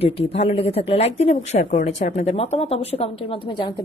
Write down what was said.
ভিডিওটি ভালো লেগে থাকলে লাইক দিন এবং শেয়ার করুন। এছাড়া আপনাদের মতামত অবশ্যই কমেন্টের মাধ্যমে জানাতে।